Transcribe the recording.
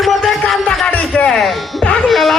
মধ্যে কান্দা কাটি কে? ডাক মেলা।